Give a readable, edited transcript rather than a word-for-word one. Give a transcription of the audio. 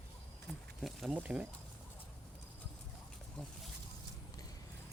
เนี่ยละมุดเห็นไหม